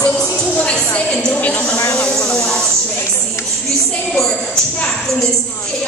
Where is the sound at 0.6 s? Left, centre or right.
Left.